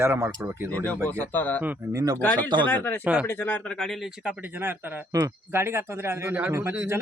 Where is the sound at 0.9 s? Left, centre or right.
Left.